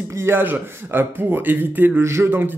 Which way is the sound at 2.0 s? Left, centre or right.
Right.